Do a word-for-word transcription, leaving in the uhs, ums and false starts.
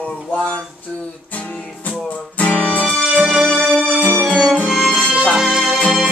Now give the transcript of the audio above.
One, two, three, four. סליחה.